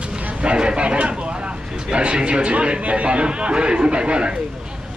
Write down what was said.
来500块，来先叫一个500块，我500块来。